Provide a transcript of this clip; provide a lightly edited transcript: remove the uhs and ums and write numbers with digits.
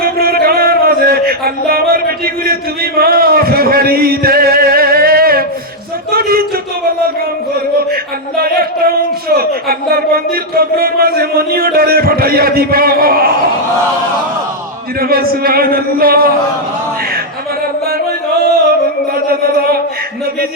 কবরর গাড়ার মাঝে, আল্লাহ, আমার বেটিগুরে তুমি মাফ করি দেও। যতদিন যত ভালা কাম করবো, আল্লাহ একটা অংশ আল্লাহর বান্দির কবরর মাঝে মনি অর্ডারে পাঠাইয়া দিবা। জোরে সুবহানাল্লাহ। আমার আল্লাহ কইন, ও বান্দা জানারা, নবীজি।